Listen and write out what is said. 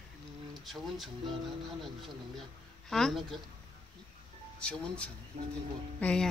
嗯，陈文成的他的宇宙能量，还有那个陈文成有没有听过？没有。